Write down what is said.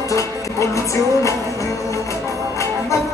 Che polluzione.